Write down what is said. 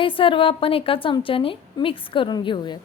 हे सर्व आपण एका चमच्याने मिक्स करून घेऊयात.